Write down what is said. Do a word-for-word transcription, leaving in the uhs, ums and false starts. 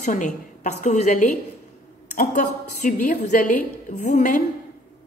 Parce que vous allez encore subir, vous allez vous-même.